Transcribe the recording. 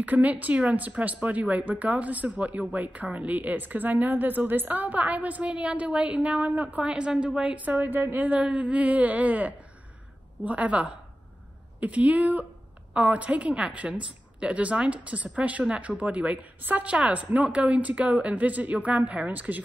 Commit to your unsuppressed body weight regardless of what your weight currently is. Because I know there's all this, oh, but I was really underweight and now I'm not quite as underweight, so I don't... Whatever. If you are taking actions that are designed to suppress your natural body weight, such as not going to go and visit your grandparents because you